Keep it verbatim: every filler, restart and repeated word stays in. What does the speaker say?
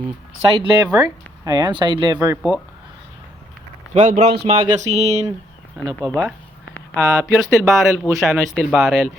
Side lever. Ayan, side lever po. twelve rounds magazine. Ano pa ba? Ah, pure steel barrel po siya, no? Steel barrel.